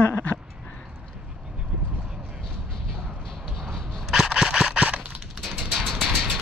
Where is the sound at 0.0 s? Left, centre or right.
Left.